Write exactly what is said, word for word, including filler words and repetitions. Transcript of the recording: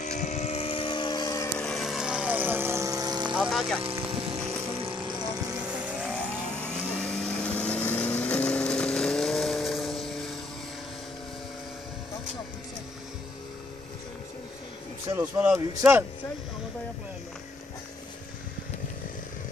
Kalkarken. Kalk kalk yüksel. Yüksel yüksel yüksel. Yüksel Osman abi, yüksel. Yüksel havada yap ayarları.